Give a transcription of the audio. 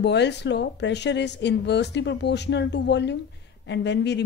Boyle's law, pressure is inversely proportional to volume, and when we